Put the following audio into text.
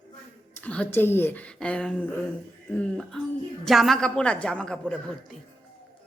হচ্ছে ইয়ে জামা কাপড় আর জামা কাপড়ে ভর্তি।